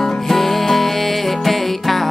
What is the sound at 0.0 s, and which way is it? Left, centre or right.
Music, centre.